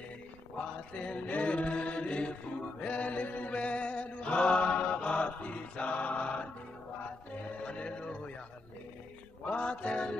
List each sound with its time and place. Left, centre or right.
0.6 s mantra: left
1.3 s chant: left
2.8 s mantra: left
7.6 s music: left
9.5 s music: left